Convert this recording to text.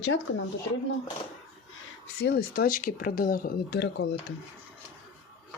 Спочатку нам потрібно всі листочки продиреколити.